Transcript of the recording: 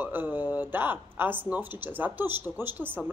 Da, as novčića, zato što, ko što sam